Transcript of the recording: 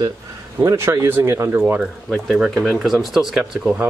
I'm going to try using it underwater like they recommend, because I'm still skeptical. How